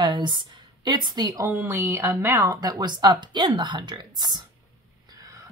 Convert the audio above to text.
It's the only amount that was up in the hundreds.